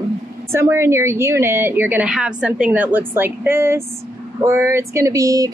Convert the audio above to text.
Somewhere in your unit, you're going to have something that looks like this, or it's going to be